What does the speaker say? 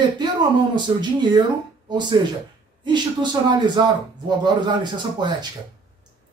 Meteram a mão no seu dinheiro, ou seja, institucionalizaram, vou agora usar a licença poética,